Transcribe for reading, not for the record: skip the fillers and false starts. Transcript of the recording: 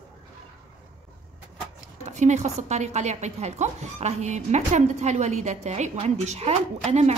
فيما يخص الطريقة اللي عطيتها لكم راهي معتمدتها الوالدة تاعي، وعندي شحال وأنا.